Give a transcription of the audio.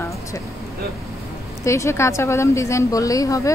হচ্ছে। তো এসে কাঁচা বাদাম ডিজাইন বললেই হবে।